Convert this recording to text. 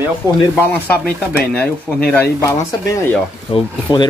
É o forneiro balançar bem também, né? E o forneiro aí balança bem aí, ó. O forneiro.